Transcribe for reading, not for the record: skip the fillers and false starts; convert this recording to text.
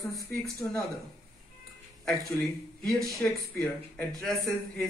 Speaks to another. Actually, here Shakespeare addresses his